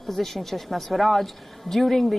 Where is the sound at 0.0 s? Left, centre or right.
Centre.